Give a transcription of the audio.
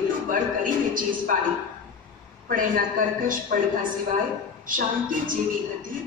બળ કરીને ચીસ પાડી, પણ એના કર્કશ પડઘા સિવાય શાંતિ જેવી હતી.